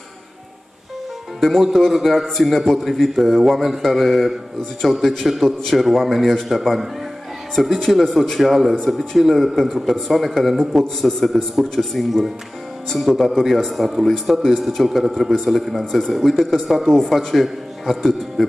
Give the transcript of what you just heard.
De multe ori reacții nepotrivite, oameni care ziceau de ce tot cer oamenii ăștia bani. Serviciile sociale, serviciile pentru persoane care nu pot să se descurce singure, sunt o datorie a statului. Statul este cel care trebuie să le finanțeze. Uite că statul o face atât de